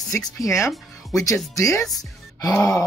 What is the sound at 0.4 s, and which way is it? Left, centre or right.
Speech, left.